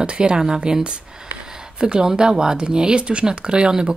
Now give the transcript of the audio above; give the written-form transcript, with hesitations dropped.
Otwierana, więc wygląda ładnie. Jest już nadkrojony, bo